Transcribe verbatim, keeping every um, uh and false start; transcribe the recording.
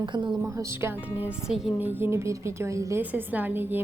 Kanalıma hoş geldiniz. Yine yeni bir video ile sizlerleyim.